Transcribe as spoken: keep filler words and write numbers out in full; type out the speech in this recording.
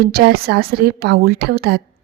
सासरी पाऊल ठेवतात.